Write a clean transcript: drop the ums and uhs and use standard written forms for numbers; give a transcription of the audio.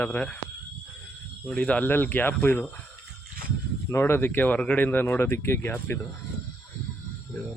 ಆದರೆ ನೋಡಿ, ಇದು ಅಲ್ಲಲ್ಲಿ ಗ್ಯಾಪ್ ಇದು. ನೋಡೋದಕ್ಕೆ, ಹೊರಗಡೆಯಿಂದ ನೋಡೋದಕ್ಕೆ ಗ್ಯಾಪ್ ಇದು.